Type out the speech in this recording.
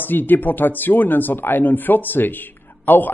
Die Deportation 1941 auch.